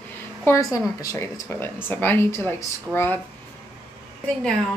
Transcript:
Of course, I'm not gonna show you the toilet and stuff. I need to like scrub everything down.